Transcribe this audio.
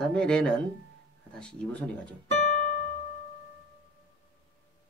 다음에 레는 다시 2부 소리 가죠.